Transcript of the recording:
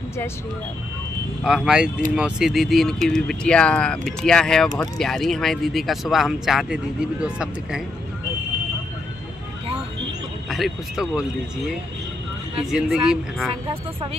जय श्री राम। और हमारी मौसी दीदी, इनकी भी बिटिया बिटिया है और बहुत प्यारी है हमारी दीदी का स्वभाव। हम चाहते दीदी भी दो शब्द कहें। क्या? अरे कुछ तो बोल दीजिए कि जिंदगी में। हाँ, संघर्ष तो सभी।